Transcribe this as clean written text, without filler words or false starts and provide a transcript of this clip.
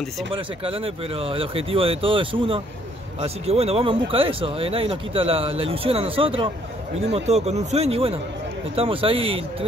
Son varios escalones, pero el objetivo de todo es uno. Así que bueno, vamos en busca de eso. Nadie nos quita la ilusión a nosotros. Vinimos todos con un sueño y bueno, estamos ahí.